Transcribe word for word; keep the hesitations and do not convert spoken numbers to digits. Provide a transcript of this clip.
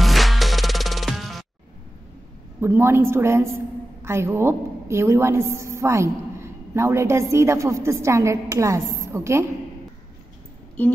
Good morning students. I hope everyone is fine. Now let us see the fifth standard class. Okay. In